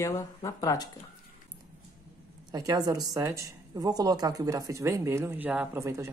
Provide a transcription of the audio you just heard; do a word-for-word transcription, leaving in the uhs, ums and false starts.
Ela na prática. Aqui é a zero sete. Eu vou colocar aqui o grafite vermelho, já aproveito, já.